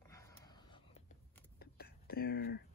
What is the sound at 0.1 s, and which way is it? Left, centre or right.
Gasp, centre.